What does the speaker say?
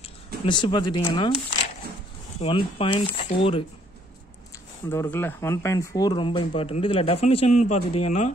Next பார்த்துட்டிங்கன்னா 1.4 இந்த இருக்குல்ல, 1.4 ரொம்ப இம்பார்ட்டன்ட். இதில் டெஃபினிஷன் பார்த்துட்டிங்கன்னா.